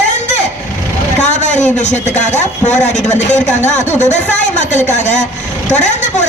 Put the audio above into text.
காவேரி விஷயத்துக்காக போராடிட்டு வந்துட்டே இருக்காங்க. அதுவும் விவசாய மக்களுக்காக தொடர்ந்து.